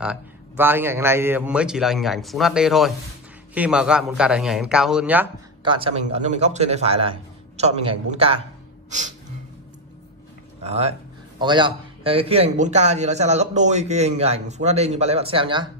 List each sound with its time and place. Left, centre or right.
0.0 s a man's voice: centre
10.6 s a man's voice: centre